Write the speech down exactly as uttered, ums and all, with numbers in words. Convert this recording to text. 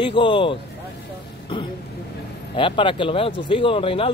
Hijos. Allá para que lo vean sus hijos, don Reinaldo.